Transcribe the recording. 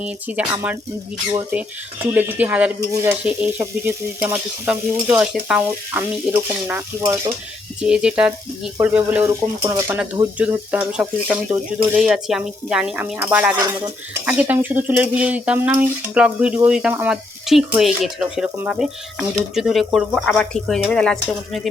নিয়েছি যে আমার ভিডিওতে চুলে যদি 1000 ভিউজ আসে, এইসব ভিডিওতে যদি আমার 200টা ভিউজও আসে, তাও আমি এরকম না, কি বলতো, যে যেটা করবে বলে ওরকম কোনো ব্যাপার না, ধৈর্য ধরতে হবে সব কিছুতে। আমি ধৈর্য ধরেই আছি। আমি জানি আমি আবার আগের মতন, আগে তো আমি শুধু চুলের ভিডিও দিতাম না, আমি ব্লগ ভিডিও দিতাম, আমার ঠিক হয়ে গিয়েছিলো সেরকমভাবে। আমি ধৈর্য ধরে করব, আবার ঠিক হয়ে যাবে। তাহলে আজকের মতন যদি।